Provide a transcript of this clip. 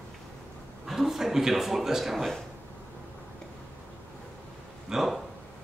I don't think we can afford this, can we? No?